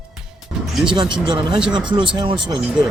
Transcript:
4시간 충전하면 1시간 풀로 사용할 수가 있는데.